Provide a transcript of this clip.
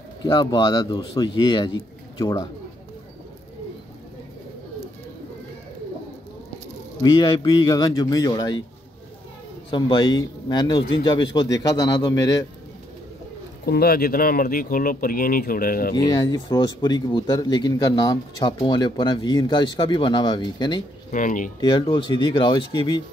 क्या बात है दोस्तों, ये है जी जोड़ा VIP गगन जुम्मी जोड़ा जी। सम भाई मैंने उस दिन जब इसको देखा था ना तो मेरे कुंदा जितना मर्जी खोलो पर ये नहीं छोड़ेगा। ये है जी फिरोजपुरी कबूतर, लेकिन इनका नाम छापों वाले ऊपर है वी, इनका इसका भी बना हुआ वी है नहीं। हाँ जी। टेल टोल सीधी कराओ इसकी भी।